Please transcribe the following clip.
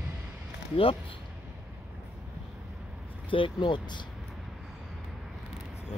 Yep. Take note.